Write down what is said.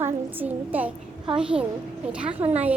ความจริงแต่พอเห็นหอยทากมันมา